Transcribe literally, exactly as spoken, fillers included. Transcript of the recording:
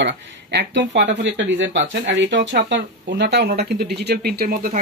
একদম ফাটাফাটি একটা ডিজাইন পাচ্ছেন। আর এটা হচ্ছে আপনার ওনাটা, ওনাটা কিন্তু ডিজিটাল প্রিন্টের মধ্যে থাকবে।